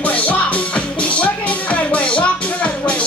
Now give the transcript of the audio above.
Walk. Working the runway, walk the runway.